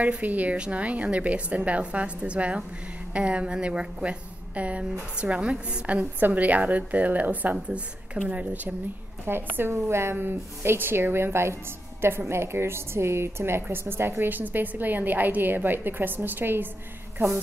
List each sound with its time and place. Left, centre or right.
0.0 s a woman's voice: right
6.1 s a woman's voice: right
9.2 s a woman's voice: right